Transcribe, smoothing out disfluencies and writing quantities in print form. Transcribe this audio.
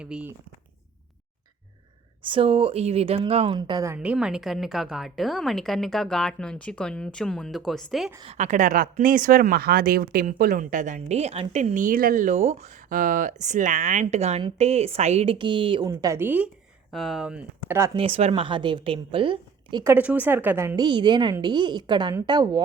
ఇవి. సో ఈ విధంగా ఉంటుందండి మణికర్ణిక ఘాట్. మణికర్ణిక ఘాట్ నుంచి కొంచెం ముందుకు వస్తే అక్కడ రత్నేశ్వర్ మహాదేవ్ టెంపుల్ ఉంటుందండి. అంటే నీళ్ళల్లో స్లాంట్గా అంటే సైడ్కి ఉంటుంది రత్నేశ్వర్ మహాదేవ్ టెంపుల్. ఇక్కడ చూసారు కదండి, ఇదేనండి. ఇక్కడంట.